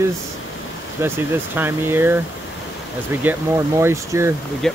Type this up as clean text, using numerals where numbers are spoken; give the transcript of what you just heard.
Especially this time of year, as we get more moisture, we get